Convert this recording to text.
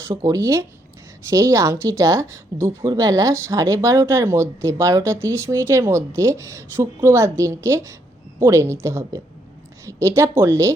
করিয়ে সেই আংটিটা দুপুরবেলা 12:30টার মধ্যে, 12টা 30 মিনিটের মধ্যে শুক্রবার দিনকে পরে নিতে হবে। এটা পরলে।